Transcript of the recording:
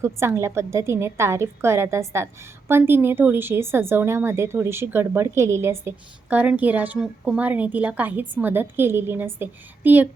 खूप चांगल्या पद्धतीने तारीफ करत असतात. पण तिने थोडीशी सजवण्यामध्ये थोडीशी गडबड केलेली असते, कारण की राजकुमारने तिला काहीच मदत केलेली नसते. ती.